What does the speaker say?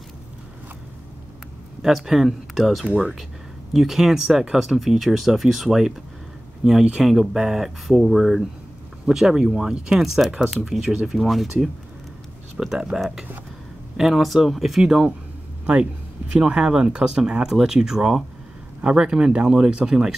S Pen does work. You can set custom features, so if you swipe, you can go back, forward, whichever you want. You can set custom features if you wanted to. Just put that back. And also, if you don't have a custom app to let you draw, I recommend downloading something like